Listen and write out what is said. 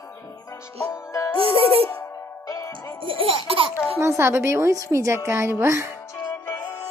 Masal bebeği uyutmayacak galiba.